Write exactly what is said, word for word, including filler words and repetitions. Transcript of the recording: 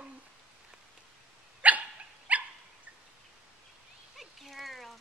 Good girl.